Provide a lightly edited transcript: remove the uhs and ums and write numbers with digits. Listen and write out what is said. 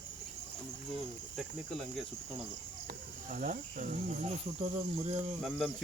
ಒಂದು ಟೆಕ್ನಿಕಲ್ ಹಂಗೆ ಸುತ್ಕೊಳೋದು. ಅಲ್ಲ. ಸುತ್ತೋದು ಮುರಿಯೋದು. ನಂದೊಂದು.